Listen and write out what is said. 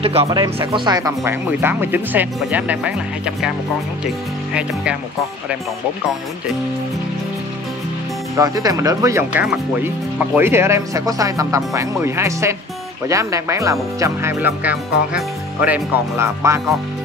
Trứng cọp ở đây em sẽ có size tầm khoảng 18 19 cm và giá em đang bán là 200k một con nha quý anh chị. 200k một con. Ở đây em còn 4 con nha quý anh chị. Rồi tiếp theo mình đến với dòng cá mặt quỷ. Mặt quỷ thì ở đây em sẽ có size tầm khoảng 12 cm và giá em đang bán là 125k một con ha. Ở đây em còn là 3 con.